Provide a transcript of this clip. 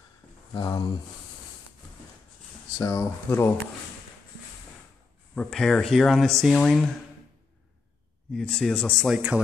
So little repair here on the ceiling. You can see there's a slight color.